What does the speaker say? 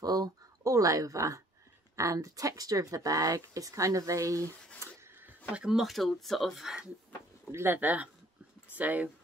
All over, and the texture of the bag is kind of a like a mottled sort of leather, so.